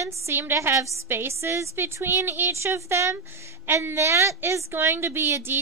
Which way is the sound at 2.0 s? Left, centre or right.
Right.